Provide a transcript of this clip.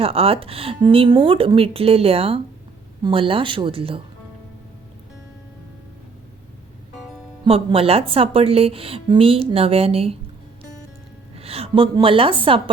आत निमूट मिटलेल्या मला शोधलं. मग मलाच सापडले मी नव्याने. मग मलाच.